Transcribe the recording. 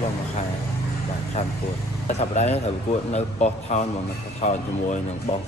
បងមួយខែបាទខាងប្រកួតសប្តាហ៍នេះត្រូវប្រកួតនៅប៉ុស្តិ៍ថោនមកនៅប៉ុស្តិ៍ថោនជាមួយនឹងបង។